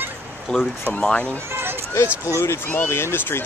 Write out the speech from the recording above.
Polluted from mining? It's polluted from all the industry.